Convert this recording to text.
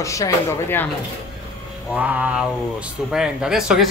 Scendo, vediamo. Wow, stupenda. Adesso che